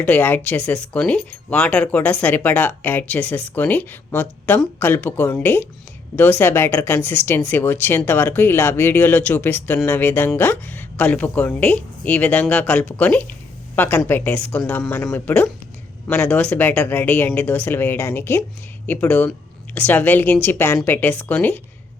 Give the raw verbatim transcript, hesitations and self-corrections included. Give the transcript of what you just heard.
Add చేసేసుకొని, water కూడా సరిపడా యాడ్ చేసేసుకొని మొత్తం కలుపుకోండి. దోశ బ్యాటర్ కన్సిస్టెన్సీ వచ్చేంత వరకు ఇలా వీడియోలో చూపిస్తున్న విధంగా కలుపుకోండి. ఈ విధంగా కలుపుకొని పక్కన పెట్టేసుకుందాం మనం. ఇప్పుడు మన దోశ బ్యాటర్ రెడీ అండి దోశలు వేయడానికి. ఇప్పుడు స్టవ్ వెలిగించి ప్యాన్ పెట్టేసుకొని.